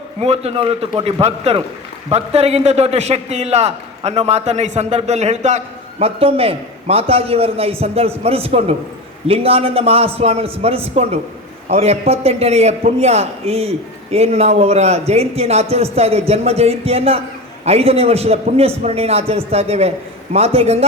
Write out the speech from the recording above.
30-40 ಕೋಟಿ ಭಕ್ತರು. ಭಕ್ತರಿಗಿಂತ ದೊಡ್ಡ ಶಕ್ತಿ ಇಲ್ಲ ಅನ್ನೋ ಮಾತನ್ನು ಈ ಸಂದರ್ಭದಲ್ಲಿ ಹೇಳ್ತಾ, ಮತ್ತೊಮ್ಮೆ ಮಾತಾಜಿಯವರನ್ನ ಈ ಸಂದರ್ಭ ಸ್ಮರಿಸಿಕೊಂಡು, ಲಿಂಗಾನಂದ ಮಹಾಸ್ವಾಮಿಯನ್ನು ಸ್ಮರಿಸಿಕೊಂಡು, ಅವರ 78ನೆಯ ಪುಣ್ಯ ಈ ಏನು ನಾವು ಅವರ ಜಯಂತಿಯನ್ನು ಆಚರಿಸ್ತಾ ಇದ್ದೇವೆ, ಜನ್ಮ ಜಯಂತಿಯನ್ನು, 5ನೇ ವರ್ಷದ ಪುಣ್ಯ ಸ್ಮರಣೆಯನ್ನು ಆಚರಿಸ್ತಾ ಇದ್ದೇವೆ. ಮಾತೆ ಗಂಗಾ.